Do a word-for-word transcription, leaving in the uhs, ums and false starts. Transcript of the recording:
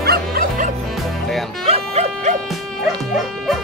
Đen.